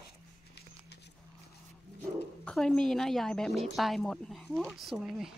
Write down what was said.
เคยมีนะยายแบบนี้ตายหมดโอ้สวยเว้ย